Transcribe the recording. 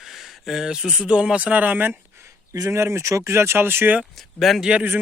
Susuz da olmasına rağmen üzümlerimiz çok güzel çalışıyor. Ben diğer üzüm